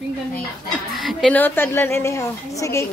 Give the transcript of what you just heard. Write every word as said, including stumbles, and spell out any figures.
Inutad lang ini ho. Sige.